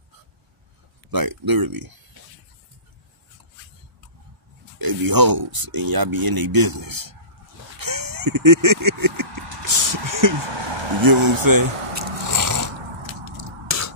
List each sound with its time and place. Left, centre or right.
1.1 s speech: right
4.7 s speech: right
7.8 s fowl: right
9.9 s speech: right
10.3 s speech: right
11.4 s biting: right